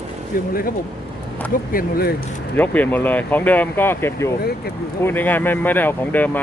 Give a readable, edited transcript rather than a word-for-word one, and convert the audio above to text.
เปลี่ยนหมดเลยครับผม ยกเปลี่ยนหมดเลย ยกเปลี่ยนหมดเลย ของเดิมก็เก็บอยู่ แล้วก็เก็บอยู่ครับ พูดง่ายๆไม่ได้เอาของเดิมมา